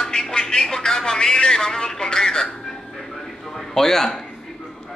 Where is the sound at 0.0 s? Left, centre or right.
Centre.